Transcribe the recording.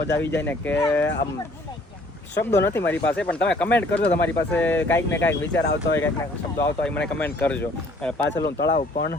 મજા આવી જાય ને કે આમ શબ્દો નથી મારી પાસે, પણ તમે કમેન્ટ કરજો. તમારી પાસે કાંઈક ને કાંઈક વિચાર આવતો હોય, કાંઈક ને કાંઈક શબ્દો આવતા હોય, મને કમેન્ટ કરજો. અને પાછળનું તળાવ પણ.